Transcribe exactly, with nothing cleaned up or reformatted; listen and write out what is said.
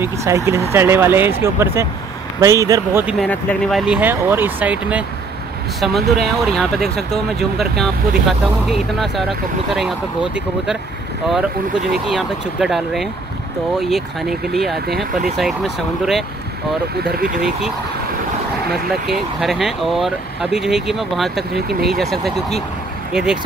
कि साइकिल से चढ़ने वाले हैं इसके ऊपर से। भाई इधर बहुत ही मेहनत लगने वाली है। और इस साइड में समंदर है और यहाँ पे देख सकते हो, मैं जूम करके आपको दिखाता हूँ कि इतना सारा कबूतर है यहाँ पे, बहुत ही कबूतर, और उनको जो है कि यहाँ पे चुग्गा डाल रहे हैं, तो ये खाने के लिए आते हैं। पली साइड में समंदर है और उधर भी जो है कि मतलब के घर हैं। और अभी जो है कि मैं वहाँ तक जो है कि नहीं जा सकता क्योंकि ये देख।